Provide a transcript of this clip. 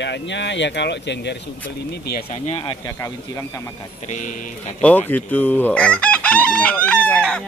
Bedanya ya kalau jengger sumpel ini biasanya ada kawin silang sama gatre. Oh gitu. Oh. Tapi kalau ini kayaknya